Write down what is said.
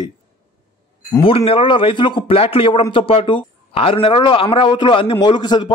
3 నెలల్లో రైతులకు ప్లాట్లు ఇవ్వడంతో పాటు 6 నెలల్లో అమరావతిలో అన్ని మౌలిక సదుపాయాలు.